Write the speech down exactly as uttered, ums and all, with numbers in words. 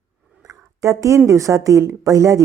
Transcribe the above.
त्या तीन दिवसातील पहिल्या.